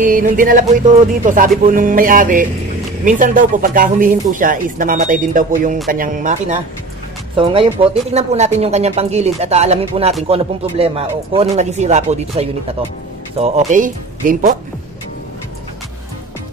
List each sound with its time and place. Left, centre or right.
0.0 s speech: right